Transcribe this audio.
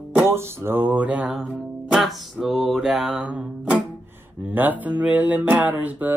Oh, slow down, I slow down. Nothing really matters but.